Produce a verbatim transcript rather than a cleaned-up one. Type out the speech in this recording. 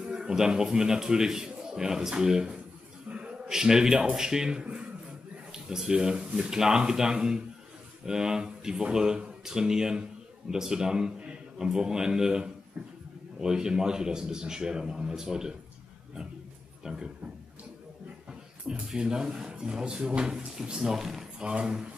Und dann hoffen wir natürlich, ja, dass wir schnell wieder aufstehen, dass wir mit klaren Gedanken äh, die Woche trainieren und dass wir dann am Wochenende euch in Malchow das ein bisschen schwerer machen als heute. Ja, danke. Ja, vielen Dank für die Ausführungen. Gibt es noch Fragen?